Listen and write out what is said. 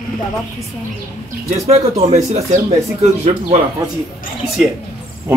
D'avoir pris soin de lui. J'espère que ton merci là, c'est un merci que je peux voir l'enfant ici. Hein.